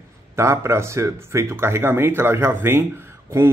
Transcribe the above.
tá? Para ser feito o carregamento, ela já vem com